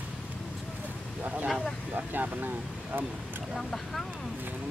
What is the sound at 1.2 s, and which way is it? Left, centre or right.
Speech, right.